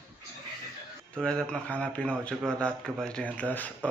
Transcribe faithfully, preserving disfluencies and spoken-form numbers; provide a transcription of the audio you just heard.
तो वैसे अपना खाना पीना हो चुका है, रात के बज रहे हैं दस।